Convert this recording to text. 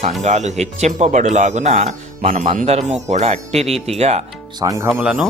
సంఘాలు హెచ్చింపబడులాగున మనమందరము కూడా అట్టి రీతిగా సంఘములను.